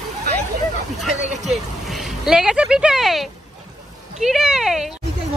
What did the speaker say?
লেগেছে পিঠে? কি রে?